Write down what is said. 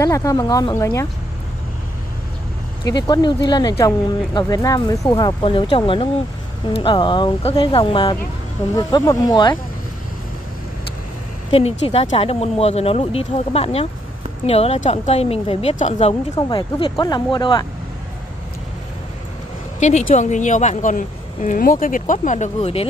Rất là thơm và ngon mọi người nhé. Cái việt quất New Zealand này trồng ở Việt Nam mới phù hợp, còn nếu trồng ở các cái dòng mà việt quất một mùa ấy thì nó chỉ ra trái được một mùa rồi nó lụi đi thôi các bạn nhé. Nhớ là chọn cây mình phải biết chọn giống chứ không phải cứ việt quất là mua đâu ạ. Trên thị trường thì nhiều bạn còn mua cây việt quất mà được gửi đến.